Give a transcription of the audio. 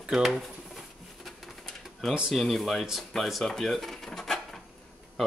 Go. I don't see any lights up yet. Oh,